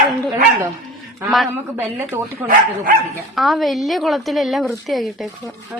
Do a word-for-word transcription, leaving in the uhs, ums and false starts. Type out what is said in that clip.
വെള്ളമുണ്ടോ? ആ, നമുക്ക് ബെല്ലെ തോട്ടിക്കൊണ്ടാക്കി കുളിപ്പിക്കാം. ആ വലിയ കുളത്തിലെല്ലാം വൃത്തിയാക്കിയിട്ടേക്കുവാ.